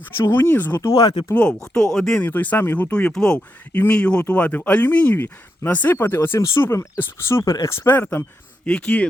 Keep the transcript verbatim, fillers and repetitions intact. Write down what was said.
В чугуні зготувати плов, хто один і той самий готує плов і вміє готувати в алюмінієві, насипати оцим супер, суперекспертам, які.